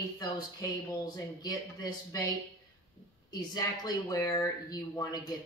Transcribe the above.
Those cables and get this bait exactly where you want to get.